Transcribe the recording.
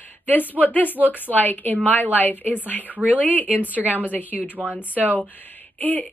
What this looks like in my life is like really Instagram was a huge one. So it